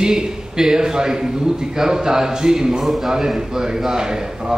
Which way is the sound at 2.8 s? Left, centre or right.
Centre.